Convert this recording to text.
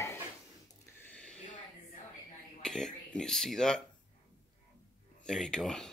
Okay, can you see that? There you go.